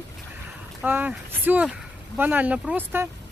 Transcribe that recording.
Все банально просто.